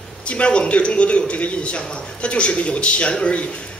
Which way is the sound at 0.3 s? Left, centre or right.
Left.